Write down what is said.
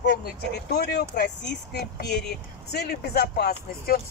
Огромную территорию к Российской империи с целью безопасности. Он